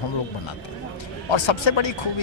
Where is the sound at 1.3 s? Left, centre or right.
Left.